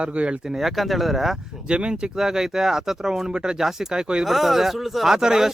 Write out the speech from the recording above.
ಎಲ್ಲರಿಗೂ ಹೇಳ್ತೀನಿ. ಯಾಕಂತ ಹೇಳಿದ್ರೆ ಜಮೀನ್ ಚಿಕ್ಕದಾಗೈತೆ, ಹತ್ತತ್ರ ಉಣ್ಬಿಟ್ರೆ ಜಾಸ್ತಿ ಕಾಯಿ ಕೊಯ್ದು ಬಿಡ್ತದೆ. ಸುಳ್ಳು ಸರ್. ಆ ತರ.